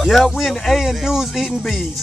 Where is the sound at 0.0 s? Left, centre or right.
Centre.